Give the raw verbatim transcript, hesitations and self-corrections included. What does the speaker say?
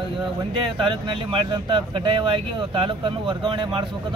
ಒಂದೇ ತಾಲೂಕಿನಲ್ಲಿ ಮಾಡಿದಂಥ ಕಡ್ಡಾಯವಾಗಿ ತಾಲೂಕನ್ನು ವರ್ಗಾವಣೆ ಮಾಡಿಸಬೇಕು.